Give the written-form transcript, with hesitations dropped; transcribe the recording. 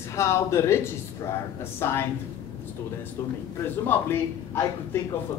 How the registrar assigned students to me. Presumably, I could think of a